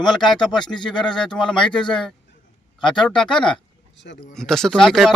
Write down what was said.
तुम्हाला काय तपासणीची गरज आहे? तुम्हाला माहितीच आहे, खात्यावर टाका ना. तसं तुम्ही काही.